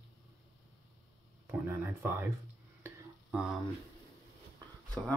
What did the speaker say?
0.995. So that